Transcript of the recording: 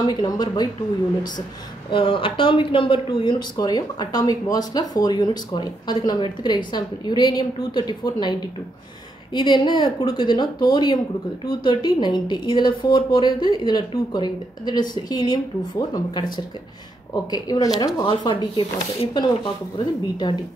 Atomic number by 2 units. Atomic number 2 units குறையும், atomic மாஸில் 4 units குறையும். அதுக்கு நம்ம எடுத்துக்கிற எக்ஸாம்பிள் யுரேனியம் 234 92. இது என்ன கொடுக்குதுன்னா தோரியம் கொடுக்குது 230 90. இதில் 4 போகிறது, இதில் 2 குறையுது. இதில் ஹீலியம் 24 நமக்கு கிடச்சிருக்கு. ஓகே, இவ்வளோ நேரம் ஆல்ஃபா டிகே பார்த்தோம். இப்போ நம்ம பார்க்க போகிறது பீட்டா டிகே.